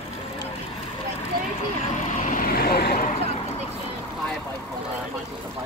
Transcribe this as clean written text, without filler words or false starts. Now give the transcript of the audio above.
Fire bike on Manchester.